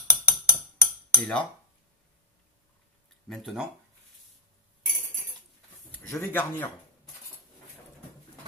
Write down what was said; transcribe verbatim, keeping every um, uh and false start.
Et là, maintenant, je vais garnir.